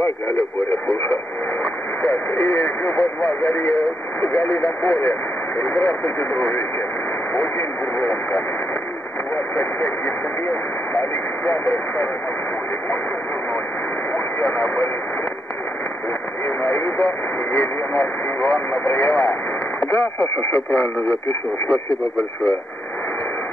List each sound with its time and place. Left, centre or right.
1.6 s radio: left
4.2 s speech: left
9.6 s speech: left
14.1 s speech: left
16.4 s speech: left